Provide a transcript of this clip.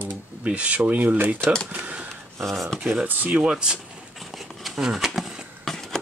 Be showing you later. Okay, let's see what's.